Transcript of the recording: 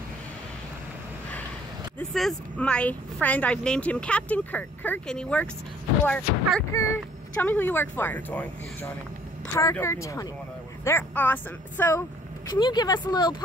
This is my friend. I've named him Captain Kirk. Kirk, and he works for Parker. Tell me who you work for. Parker Towing, Johnny. Parker Towing. They're awesome. So can you give us a little